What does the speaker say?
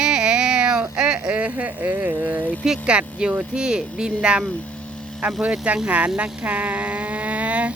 วเออเออเออเออพิกัดอยู่ที่ดินดำ อำเภอจังหารนะคะ